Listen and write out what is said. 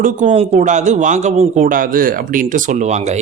கொடுக்கவும் கூடாது, வாங்கவும் கூடாது அப்படின்ட்டு சொல்லுவாங்க.